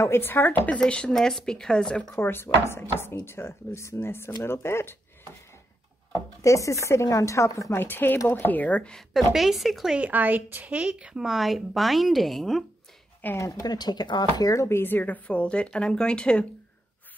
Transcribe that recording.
It's hard to position this because, of course, whoops, I just need to loosen this a little bit. This is sitting on top of my table here, but basically I take my binding, and I'm going to take it off here. It'll be easier to fold it, and I'm going to